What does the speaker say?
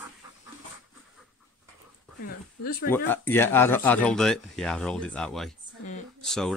Hang on. Is this right now? Yeah, I'd hold it. Yeah, I'd hold it that way. So.